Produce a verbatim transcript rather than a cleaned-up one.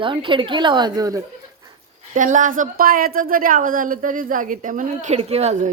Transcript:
जाऊन खिडकीला वाजवलं. त्यांना असं पायाचा जरी आवाज आला तरी जाग येते, म्हणून खिडकी वाजवली.